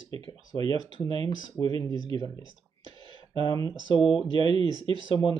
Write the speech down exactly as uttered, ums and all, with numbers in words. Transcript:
Speaker. So I have two names within this given list. Um, so the idea is if someone